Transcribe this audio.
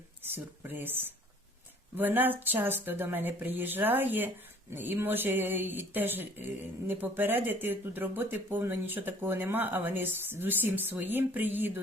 Сюрприз. Вона часто до мене приїжджає і може і теж не попередити, тут роботи повно, нічого такого нема, а вони з усім своїм приїдуть.